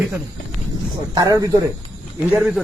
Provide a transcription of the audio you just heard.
তারের ভিতরে, ইন্ডিয়ার ভিতরে।